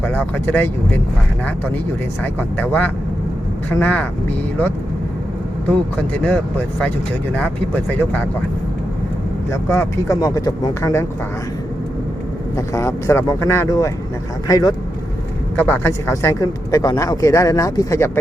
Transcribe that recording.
กว่าเราเขาจะได้อยู่เลนขวานะ ตอนนี้อยู่เลนซ้ายก่อนแต่ว่า ข้างหน้ามีรถ ตู้คอนเทนเนอร์เปิดไฟฉุกเฉินอยู่นะ พี่เปิดไฟเลี้ยวขวาก่อน แล้วก็พี่ก็มองกระจกมองข้างด้านขวา นะครับสลับมองข้างหน้าด้วยนะครับ ให้รถ กระบะคันสีขาวแซงขึ้นไปก่อนนะ โอเคได้แล้วนะ พี่ขยับไป